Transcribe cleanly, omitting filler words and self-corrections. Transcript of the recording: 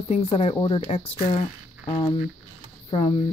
Things that I ordered extra from